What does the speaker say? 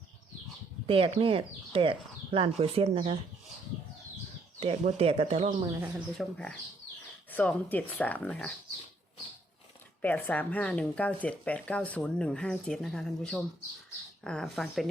แตกเนี่ยแตกล้านเปอร์เซ็นต์นะคะ แตกบ่แตกก็แต่ล่องเมืองนะคะท่านผู้ชมค่ะ273นะคะ 835 197 890 157นะคะท่านผู้ชม ฝากเป็น